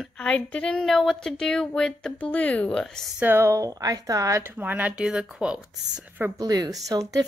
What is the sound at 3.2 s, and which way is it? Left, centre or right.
Speech, right.